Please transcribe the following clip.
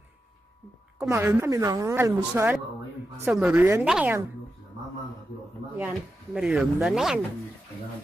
Kumain kami ng almusal. So, merienda yan. Yan, merienda na yan.